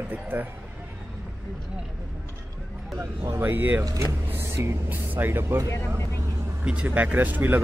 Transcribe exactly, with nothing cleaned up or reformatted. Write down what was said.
दिखता है। और भाई ये अपनी सीट साइड पर पीछे बैक रेस्ट भी लगा।